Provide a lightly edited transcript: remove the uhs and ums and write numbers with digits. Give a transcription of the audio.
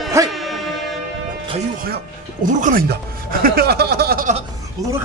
はい。対応早っ。驚かないんだ。驚か